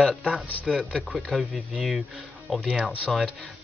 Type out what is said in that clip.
That's the quick overview of the outside.